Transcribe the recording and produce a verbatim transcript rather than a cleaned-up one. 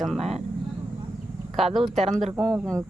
வந்தேன். கதவு திறந்துருக்கும்.